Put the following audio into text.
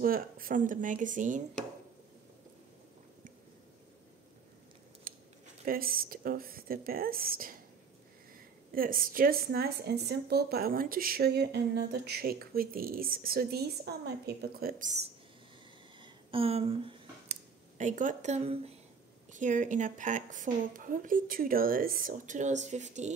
Were from the magazine. Best of the best. That's just nice and simple, but I want to show you another trick with these. So these are my paper clips. I got them here in a pack for probably $2 or $2.50.